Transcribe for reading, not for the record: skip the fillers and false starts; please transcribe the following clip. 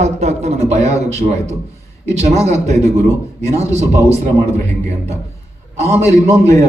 ಆಗ್ತಾ ಆಗ್ತಾ ನನಗೆ ಭಯ ಆಗಕ್ಕೆ ಶುರು ಆಯ್ತು. ಇದು ಚೆನ್ನಾಗಿ ಆಗ್ತಾ ಇದೆ ಗುರು, ಏನಾದ್ರೂ ಸ್ವಲ್ಪ ಅವಸರ ಮಾಡಿದ್ರೆ ಹೆಂಗೆ ಅಂತ. ಆಮೇಲೆ ಇನ್ನೊಂದು ಲೇಯರ್.